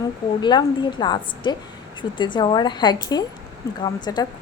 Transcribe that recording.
করলাম, দিয়ে লাস্টে শুতে যাওয়ার আগে গামছাটা।